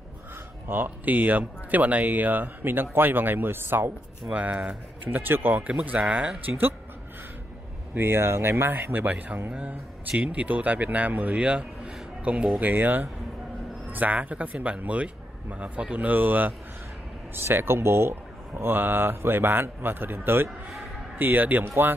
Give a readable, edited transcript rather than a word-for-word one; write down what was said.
Đó, thì phiên bản này mình đang quay vào ngày 16 và chúng ta chưa có cái mức giá chính thức. Vì ngày mai 17 tháng 9 thì Toyota Việt Nam mới công bố cái giá cho các phiên bản mới mà Fortuner sẽ công bố về bán vào thời điểm tới. Thì điểm qua.